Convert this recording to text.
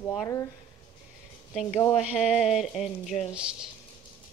Water, then go ahead and just